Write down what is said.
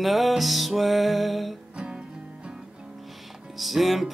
A sweat is.